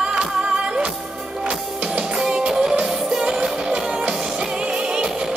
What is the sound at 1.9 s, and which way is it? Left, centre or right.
Music, centre.